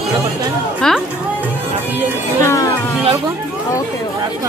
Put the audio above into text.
हाँ हाँ, ओके।